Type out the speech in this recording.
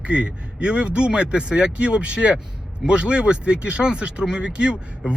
І ви вдумайтеся, які вообще можливості, які шанси штурмовиків.